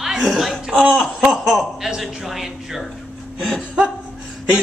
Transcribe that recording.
I like to as a giant jerk. He